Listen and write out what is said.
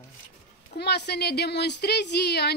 Acum să ne demonstrezi.